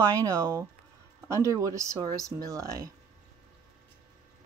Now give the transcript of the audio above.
Albino Underwoodisaurus milli.